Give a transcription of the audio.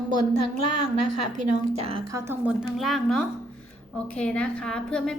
บนทั้งล่างนะคะ พี่น้องจ๋าเข้าทั้งบนทั้งล่างเนาะ โอเคนะคะ เพื่อไม่